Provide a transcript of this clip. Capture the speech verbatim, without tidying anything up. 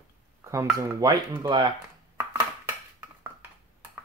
Comes in white and black.